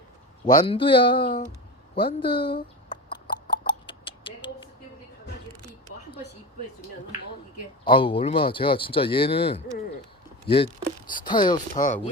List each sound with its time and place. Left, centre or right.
0.4 s speech: centre
2.9 s a sound: centre
3.5 s hiccup: centre
7.9 s speech: centre